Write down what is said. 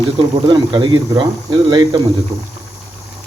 மஞ்சத்தூள் போட்டு தான் நம்ம கழுகி இருக்கிறோம். இது லைட்டாக மஞ்சத்தூள்.